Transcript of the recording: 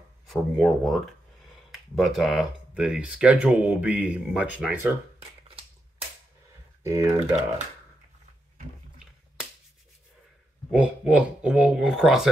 for more work. But the schedule will be much nicer. And we'll cross